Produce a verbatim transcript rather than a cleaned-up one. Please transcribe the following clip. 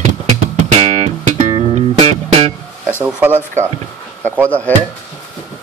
Essa rufada vai ficar na corda Ré.